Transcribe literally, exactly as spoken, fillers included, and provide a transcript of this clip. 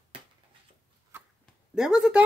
There was a